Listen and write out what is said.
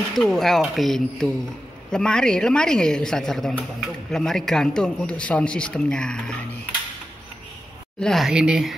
Pintu, lemari nggih Ustaz Sartono. Lemari gantung untuk sound systemnya ini. Lah ini.